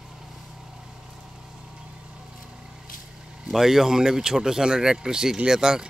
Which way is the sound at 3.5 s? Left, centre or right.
Centre.